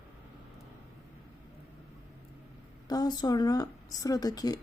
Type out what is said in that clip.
Daha sonra sıradaki